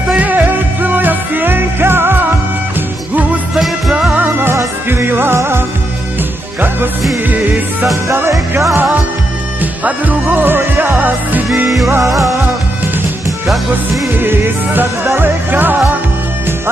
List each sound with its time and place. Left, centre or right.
0.1 s music: right
4.2 s music: right
7.8 s music: right
9.6 s music: right
14.1 s music: right